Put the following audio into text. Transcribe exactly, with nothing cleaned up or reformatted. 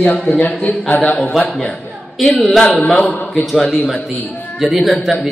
Setiap penyakit ada obatnya. Illal maut, kecuali mati. Jadi nanti.